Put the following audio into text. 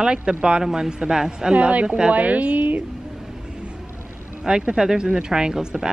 I like the bottom ones the best. I love the feathers. White. I like the feathers and the triangles the best.